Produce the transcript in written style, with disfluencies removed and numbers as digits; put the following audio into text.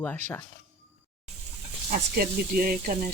আসা। আজকের ভিডিও এখানে।